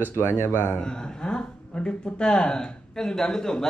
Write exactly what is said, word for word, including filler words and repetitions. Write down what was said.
Terus duanya, Bang. Hah? Oh, diputar. Nah, kan udah ambil tuh.